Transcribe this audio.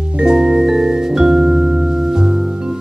(no speech)